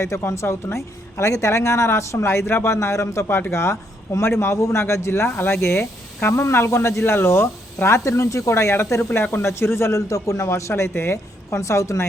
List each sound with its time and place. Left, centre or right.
0.0 s speech: left
3.2 s speech: left